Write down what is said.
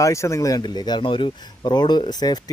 കാഴ്ച നിങ്ങൾ കണ്ടില്ലേ? കാരണം ഒരു റോഡ് സേഫ്റ്റി.